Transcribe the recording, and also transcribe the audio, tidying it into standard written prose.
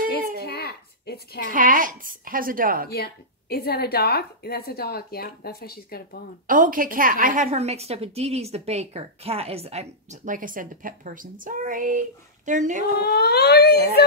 It's Cat. It's Cat. Cat has a dog. Yeah. Is that a dog? That's a dog. Yeah. That's why she's got a bone. Okay, Cat. I had her mixed up with Dee Dee's the baker. Cat is, like I said, the pet person. Sorry. They're new. Oh, he's